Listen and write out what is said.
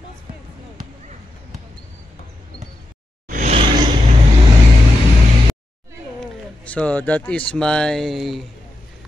So that is my